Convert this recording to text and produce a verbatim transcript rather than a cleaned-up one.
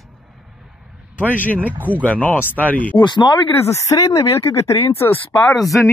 Pa je že ne kuga, no, stari. V osnovi gre za srednje velikega terenca s par.